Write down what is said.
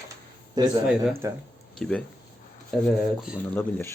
Vesaire. Dezenfektan gibi Evet. kullanılabilir.